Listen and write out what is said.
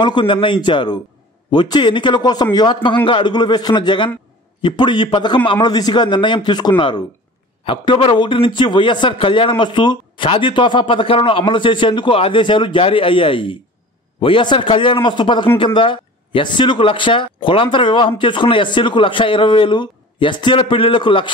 అమలుకు నిర్ణయించారు. వచ్చే ఎన్నికల కోసం వ్యూహాత్మకంగా అడుగులు వేస్తున్న జగన్ ఇప్పుడు ఈ పథకం అమలు దిశగా నిర్ణయం తీసుకున్నారు. అక్టోబర్ 1 నుంచి వైఎస్ఆర్ కళ్యాణమస్తు, షాదీ తోఫా పథకాలను అమలు చేసేందుకు ఆదేశాలు జారీ అయ్యాయి. వైఎస్ఆర్ కళ్యాణమస్తు పథకం కింద ఎస్సీలకు 1,00,000, కులాంతర వివాహం చేసుకున్న ఎస్సీలకు 1,20,000, ఎస్టీల పెళ్లిళ్లకు 1,00,000.